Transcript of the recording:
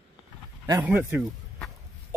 That went through.